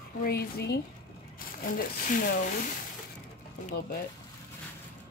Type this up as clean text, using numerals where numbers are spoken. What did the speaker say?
Crazy. And it snowed a little bit.